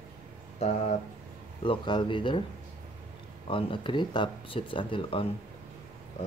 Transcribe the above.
Tap local weather on agree, tap switch until on.